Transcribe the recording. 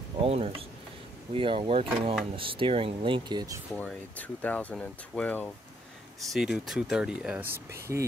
Owners, we are working on the steering linkage for a 2012 Seadoo 230 SP.